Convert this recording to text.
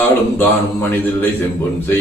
தானும் மனிதில்லை செம்பொன்.